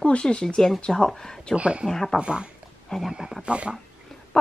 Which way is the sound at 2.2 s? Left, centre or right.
Right.